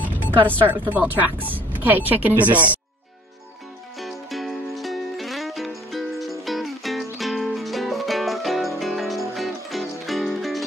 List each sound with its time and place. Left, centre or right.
0.0 s music: left
0.7 s speech: right
4.0 s music: centre